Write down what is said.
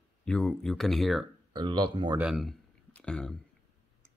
You can hear a lot more than.